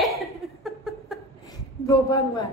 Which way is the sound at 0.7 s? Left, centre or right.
Centre.